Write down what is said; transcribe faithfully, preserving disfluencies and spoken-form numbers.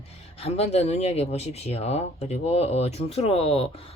한 번 더 눈여겨 보십시오. 그리고 어, 중투로.